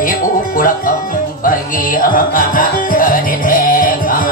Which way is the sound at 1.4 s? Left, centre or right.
Left.